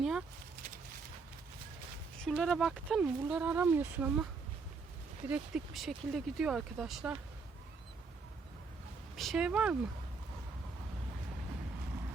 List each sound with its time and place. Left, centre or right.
0.0 s a sound: centre
2.2 s speech: centre
5.3 s speech: centre
9.1 s speech: centre